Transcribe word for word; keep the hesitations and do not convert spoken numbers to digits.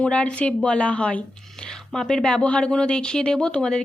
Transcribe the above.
মোড়ার shape বলা হয়। মাপের ব্যবহারগুলো দেখিয়ে দেবো তোমাদের।